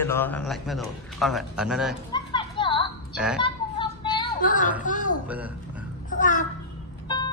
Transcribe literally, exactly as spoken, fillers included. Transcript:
Nó lạnh mất rồi, con phải ấn vào đây. Đấy. Đấy. Bây giờ.